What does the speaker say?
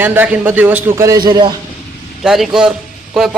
ધ્યાન રાખીને બધી વસ્તુ કરે છે રહ્યા. ચારીકોર કોઈ.